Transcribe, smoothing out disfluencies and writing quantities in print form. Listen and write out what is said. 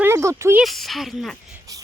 Kolego, tu jest sarna.